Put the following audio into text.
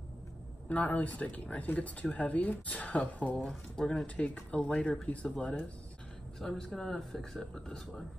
Not really sticking. I think it's too heavy. So we're gonna take a lighter piece of lettuce. So I'm just gonna fix it with this one.